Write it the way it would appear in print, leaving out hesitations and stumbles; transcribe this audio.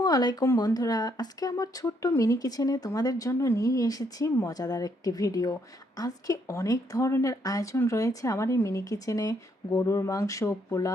আলাইকুম বন্ধুরা, আজকে আমার ছোট্ট মিনি কিচেনে তোমাদের জন্য নিয়ে এসেছি মজাদার একটি ভিডিও। আজকে অনেক ধরনের আয়োজন রয়েছে আমার এই মিনি কিচেনে। গরুর মাংস, পোলাও।